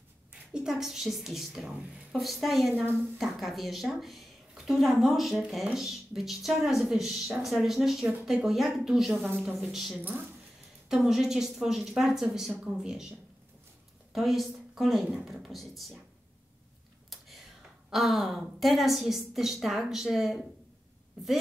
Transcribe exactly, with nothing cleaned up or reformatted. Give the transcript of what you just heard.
I tak z wszystkich stron. Powstaje nam taka wieża, która może też być coraz wyższa, w zależności od tego, jak dużo Wam to wytrzyma, to możecie stworzyć bardzo wysoką wieżę. To jest kolejna propozycja. A teraz jest też tak, że Wy